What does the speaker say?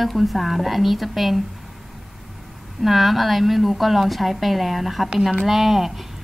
คูณ3และอันนี้จะเป็น น้ำอะไรไม่รู้ก็ลองใช้ไปแล้วนะคะ เป็นน้ำแร่